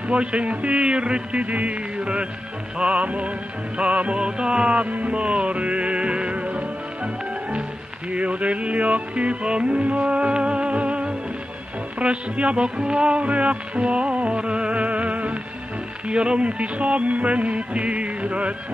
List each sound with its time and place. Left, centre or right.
0.1 s music: right
8.1 s music: right